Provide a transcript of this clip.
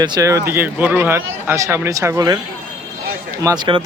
হচ্ছে ওদিকে গরুর হাট আর সামনে ছাগলের মাঝখানে।